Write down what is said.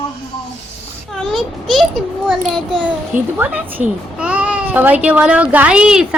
আমি ঠিক বলে দেব। ঠিক বলেছি? হ্যাঁ। সবাইকে বলো গাইস।